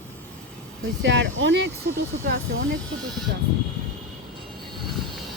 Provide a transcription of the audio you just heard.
হয়েছে। আর অনেক ছোট ছোট আছে, অনেক ছোট ছোট আছে।